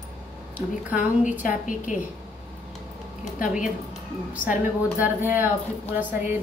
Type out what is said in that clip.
अभी खाऊंगी चाय पी के, कि तबीयत सर में बहुत दर्द है और फिर पूरा शरीर।